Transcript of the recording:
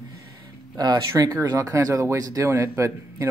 Shrinkers and all kinds of other ways of doing it, but